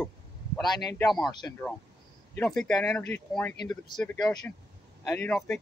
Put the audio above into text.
What I named Delmar syndrome. You don't think that energy is pouring into the Pacific Ocean? And you don't think